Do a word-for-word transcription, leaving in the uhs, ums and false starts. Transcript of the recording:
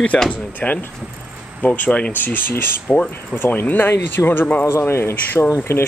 two thousand ten Volkswagen C C Sport with only ninety-two hundred miles on it in showroom condition.